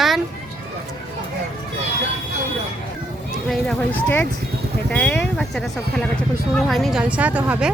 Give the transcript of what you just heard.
এই দেখো স্টেজ, এটাই বাচ্চারা সব খেলা করছে। এখন শুরু হয়নি জলসা, তো হবে।